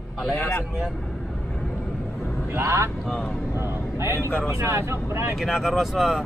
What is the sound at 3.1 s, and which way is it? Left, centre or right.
Speech, centre.